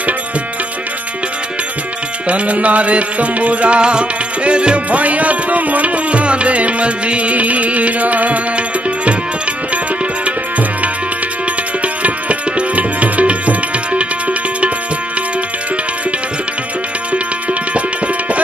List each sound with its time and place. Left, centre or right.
2.2 s music: right
11.8 s music: right
17.7 s music: right